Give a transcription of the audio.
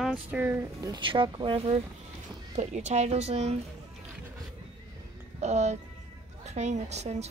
Monster, the truck, whatever. Put your titles in. Train extends.